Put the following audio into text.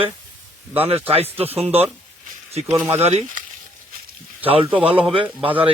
ধানের সাইজটা সুন্দর, চিকন মাঝারি, চাউলটাও ভালো হবে বাজারে।